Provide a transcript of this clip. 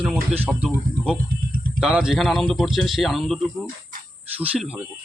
মধ্যে শব্দ হোক, তারা যেখানে আনন্দ করছেন সেই আনন্দটুকু সুশীলভাবে হোক।